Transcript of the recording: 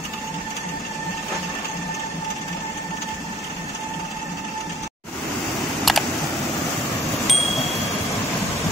(no speech)